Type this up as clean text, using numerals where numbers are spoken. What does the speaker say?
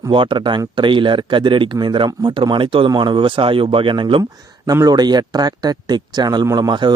Water tank, trailer, கதிரடிக்கும் இயந்திரம் மற்றும் அனைத்து விதமான விவசாய உபகரணங்களும் நம்மளுடைய tractor tech channel மூலமாக